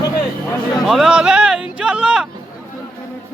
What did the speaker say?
হবে হবে ইনশাল্লাহ।